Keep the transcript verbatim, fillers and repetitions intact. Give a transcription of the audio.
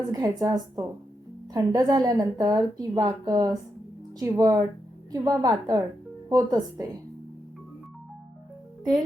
घ्यायचा असतो. थंड झाल्यानंतर ती वाकस, चिवट किंवा वातड होत असते. तेल.